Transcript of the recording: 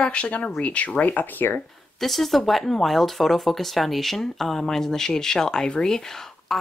Actually going to reach right up here. This is the Wet n Wild Photofocus Foundation. Mine's in the shade Shell Ivory.